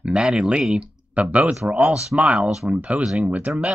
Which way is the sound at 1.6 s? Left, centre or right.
Right.